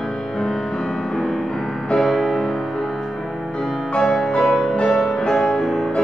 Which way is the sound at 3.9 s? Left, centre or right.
Centre.